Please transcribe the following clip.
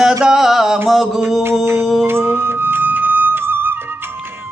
ಮಗುವು.